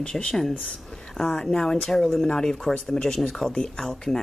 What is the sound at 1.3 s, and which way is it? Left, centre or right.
Speech, left.